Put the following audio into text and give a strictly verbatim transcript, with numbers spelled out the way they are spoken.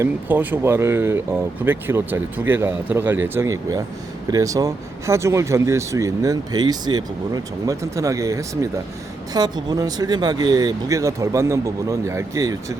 엠포 쇼바를 어, 구백 킬로그램짜리 두 개가 들어갈 예정이고요. 그래서 하중을 견딜 수 있는 베이스의 부분을 정말 튼튼하게 했습니다. 타 부분은 슬림하게 무게가 덜 받는 부분은 얇게 유축.